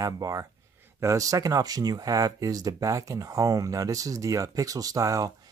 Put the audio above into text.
Navbar. The second option you have is the back and home. Now this is the pixel style.